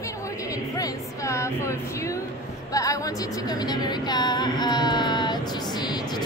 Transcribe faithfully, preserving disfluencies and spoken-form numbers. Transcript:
I've been working in France uh, for a few, but I wanted to come in America uh, to see.